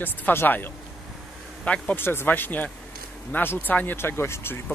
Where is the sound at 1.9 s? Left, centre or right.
Left.